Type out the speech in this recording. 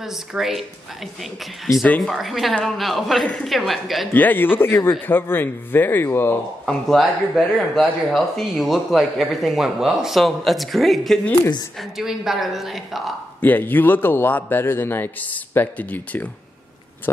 Was great, I think. so You think? Far. I mean, I don't know, but I think it went good. Yeah, you look like you're recovering very well. I'm glad you're better. I'm glad you're healthy. You look like everything went well, so that's great. Good news. I'm doing better than I thought. Yeah, you look a lot better than I expected you to.